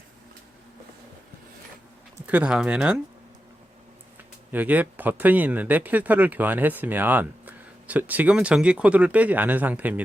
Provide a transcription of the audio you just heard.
그 다음에는 여기에 버튼이 있는데 필터를 교환했으면 지금은 전기 코드를 빼지 않은 상태입니다.